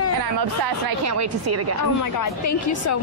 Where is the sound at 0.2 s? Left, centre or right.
Right.